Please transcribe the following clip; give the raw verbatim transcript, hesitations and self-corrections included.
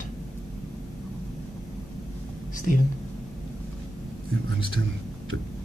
Stephen? Yeah, I understand, but